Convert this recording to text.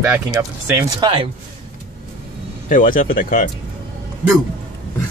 Backing up at the same time. Hey, watch out for that car. Boom.